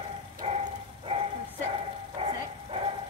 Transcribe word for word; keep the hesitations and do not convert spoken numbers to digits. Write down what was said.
Sit. Sit.